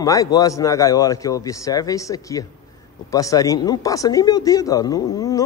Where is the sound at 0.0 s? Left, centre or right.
Centre.